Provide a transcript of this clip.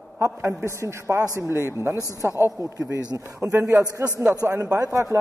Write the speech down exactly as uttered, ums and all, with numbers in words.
Habt ein bisschen Spaß im Leben, dann ist es doch auch gut gewesen. Und wenn wir als Christen dazu einen Beitrag